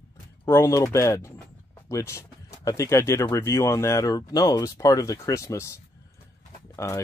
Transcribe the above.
Her own little bed, which I think I did a review on that, or no, it was part of the Christmas. I